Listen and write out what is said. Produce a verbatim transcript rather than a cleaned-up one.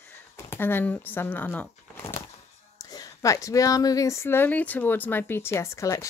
And then some that are not. Right, we are moving slowly towards my B T S collection.